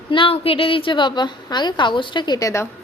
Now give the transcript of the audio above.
নাও কেটে দিচ্ছে বাবা, আগে কাগজটা কেটে দাও।